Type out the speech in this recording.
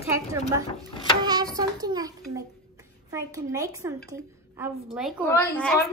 Protector, but if I have something I can make, if I can make something out of Lego or plastic.